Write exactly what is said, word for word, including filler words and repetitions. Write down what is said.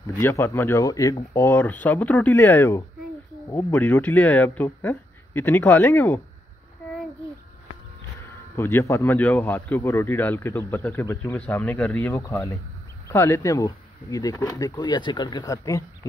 वजीहा फातिमा जो है वो एक और साबुत रोटी ले आए हो? हाँ जी। वो बड़ी रोटी ले आए अब तो, हैं? इतनी खा लेंगे वो? हाँ जी। तो वजीहा फातिमा जो है वो हाथ के ऊपर रोटी डाल के तो बतख के बच्चों के सामने कर रही है, वो खा लें, खा लेते हैं वो। ये देखो देखो, ये ऐसे करके खाते हैं।